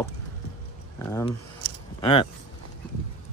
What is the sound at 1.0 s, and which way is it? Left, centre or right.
Speech, centre.